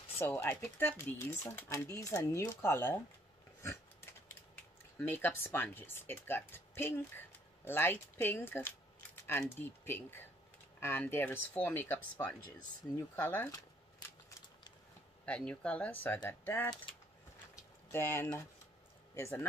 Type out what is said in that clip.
So I picked up these, and these are new color makeup sponges. It got pink, light pink, and deep pink. And there is 4 makeup sponges. New color. That new color. So I got that. Then there's another.